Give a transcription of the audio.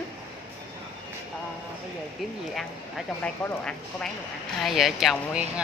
Bây giờ kiếm gì ăn, ở trong đây có đồ ăn, có bán đồ ăn. Hai vợ chồng Nguyên.